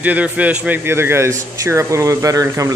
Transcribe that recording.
Dither fish, make the other guys cheer up a little bit better and come to